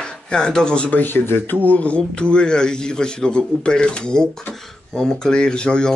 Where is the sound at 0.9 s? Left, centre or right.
Left.